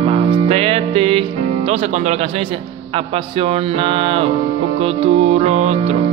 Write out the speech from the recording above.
Más de ti. Entonces cuando la canción dice apasionado, busco tu rostro.